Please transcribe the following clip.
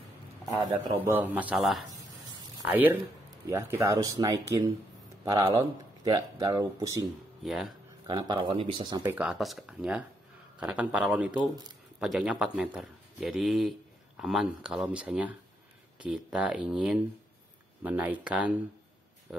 Ada trouble masalah air ya, kita harus naikin paralon, tidak terlalu pusing ya, karena paralonnya bisa sampai ke atas ya, karena kan paralon itu panjangnya 4 meter, jadi aman kalau misalnya kita ingin menaikkan.